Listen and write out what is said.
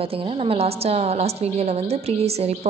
பார்த்தீங்கன்னா, நம்ம லாஸ்ட் வீடியோவில் வந்து ப்ரீவியஸ் இயர் இப்போ.